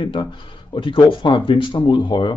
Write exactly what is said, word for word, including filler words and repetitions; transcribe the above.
Og de går fra venstre mod højre.